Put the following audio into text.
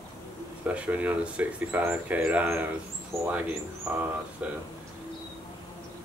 Especially when you're on a 65k ride, I was flagging hard, so.